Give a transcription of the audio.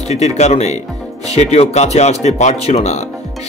পরিস্থিতির কারণে সেটিও কাছে আসতে পারছিল না।